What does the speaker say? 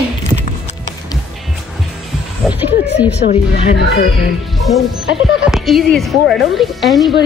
I think let's see if somebody's behind the curtain. No, I think I got the easiest floor. I don't think anybody.